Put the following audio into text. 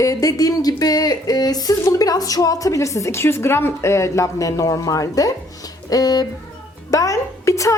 Dediğim gibi siz bunu biraz çoğaltabilirsiniz. 200 gram labne normalde. Ben bir tane